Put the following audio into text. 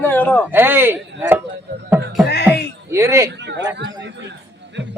இடம்? ஏய் இரு.